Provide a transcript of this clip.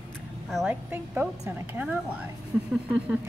I like big boats and I cannot lie.